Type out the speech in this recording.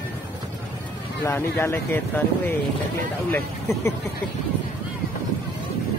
Lah ni jale kereto ni weh, nak kelik tak buleh.